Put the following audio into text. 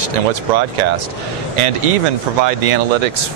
And what's broadcast, and even provide the analytics.